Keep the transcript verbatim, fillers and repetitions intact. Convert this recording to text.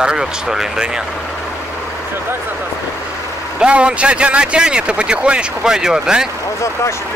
Порвет, что ли? Да нет. Что, так затаскивает? Да, он сейчас тебя натянет и потихонечку пойдет, да? Он затащит.